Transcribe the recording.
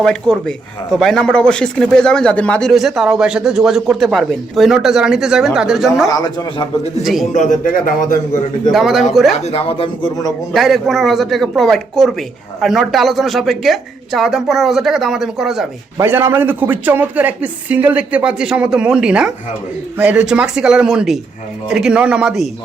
Provide করবে। তো ভাই নাম্বার অবশ্যই স্ক্রিনে পেয়ে যাবেন, যাদের মাদি রয়েছে তারাও ভাইয়ের সাথে যোগাযোগ করতে পারবেন। তো এই নোটটা যারা নিতে যাবেন তাদের জন্য আলোচনা সাপেক্ষে দিচ্ছে 15,000 টাকা, দামাদামি করে নিতে পারবে। দামাদামি করে? দামাদামি করবো না, 15 ডাইরেক্ট 15,000 টাকা প্রোভাইড করবে। আর নটটা আলোচনা সাপেক্ষে চাওয়া দাম 15,000 টাকা, দামাদামি করা যাবে। ভাইজান, আমরা কিন্তু খুবই চমৎকার এক পিস সিঙ্গেল দেখতে পাচ্ছি, সম্ভবত মন্ডি না? হ্যাঁ ভাই। এটা হচ্ছে মাক্সি কালার মন্ডি। হ্যাঁ, এটা কি নর না মাদি?